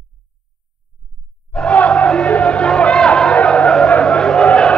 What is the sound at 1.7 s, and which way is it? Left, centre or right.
Music, left.